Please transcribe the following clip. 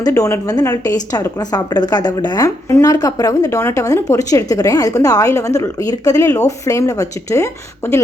வந்து டோனட் வந்து நல்லா டேஸ்ட்டாக இருக்கும் சாப்பிட்றதுக்கு. அதை விட 1 ஹவருக்கு அப்புறம் இந்த டோனட்டை வந்து நான் பொரிச்சு எடுத்துக்கிறேன். அதுக்கு வந்து ஆயிலை வந்து இருக்கிறதுலே லோ ஃப்ளேமில் வச்சுட்டு கொஞ்சம்.